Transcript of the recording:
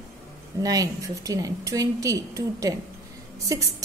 9, 59, 20, 210, 60.